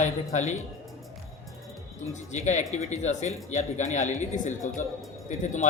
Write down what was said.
इथे खाली तुमची जे काही ॲक्टिव्हिटीज असेल या ठिकाणी आलेली दिसेल. तो जर तेथे तुम्हाला.